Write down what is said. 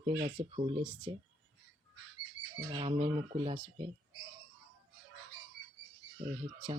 গাছে ফুল এসছে, এবার আমের মুকুল আসবে। এই হচ্ছে।